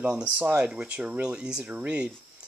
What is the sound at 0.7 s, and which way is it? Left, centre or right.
Speech, right.